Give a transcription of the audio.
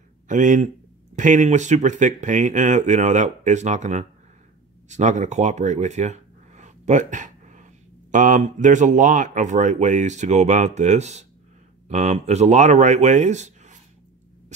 I mean, painting with super thick paint, you know, that is not gonna, it's not gonna cooperate with you. But there's a lot of right ways to go about this. There's a lot of right ways.